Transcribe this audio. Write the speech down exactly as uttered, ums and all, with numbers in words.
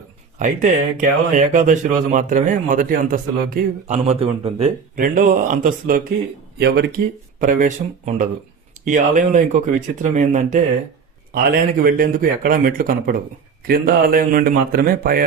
అయితే కేవలం ఏకాదశి రోజు మాత్రమే మొదటి అంతస్తులోకి అనుమతి ఉంటుంది. రెండవ అంతస్తులోకి ఎవరికి ప్రవేశం ఉండదు. ఈ ఆలయంలో ఇంకొక విచిత్రం ఏంటంటే ఆలయానికి వెళ్లేందుకు ఎక్కడా మెట్లు కనపడవు. క్రింద ఆలయం నుండి మాత్రమే పై